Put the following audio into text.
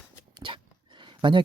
자, 만약.